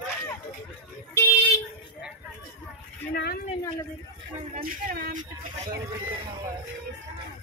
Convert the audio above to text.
మీ నాన్న నిన్ను అలా అందుకే.